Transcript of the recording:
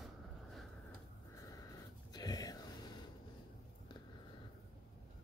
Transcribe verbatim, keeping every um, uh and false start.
Okay.